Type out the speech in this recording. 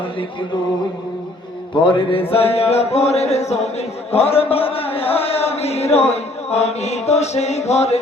মালিক নই। পরের জায়গা পরের জমি ঘর বানায় আমি রই, আমি তো সেই ঘরের।